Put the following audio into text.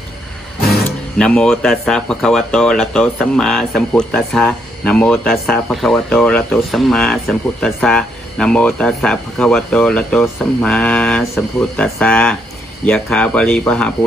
Namo tassa bhagavato arahato sammāsambuddhassa. Namo tassa bhagavato arahato sammāsambuddhassa. Namo tassa bhagavato arahato sammāsambuddhassa. Yathā vārivahā pūrā